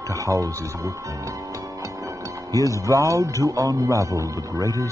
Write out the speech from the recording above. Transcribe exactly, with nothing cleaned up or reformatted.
To house his workmen. He has vowed to unravel the greatest.